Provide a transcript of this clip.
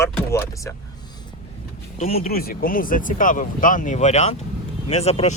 Паркуватися. Тому, друзі, кому зацікавив даний варіант, ми запрошуємо.